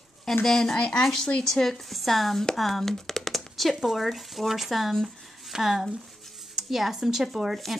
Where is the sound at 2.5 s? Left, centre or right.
Centre.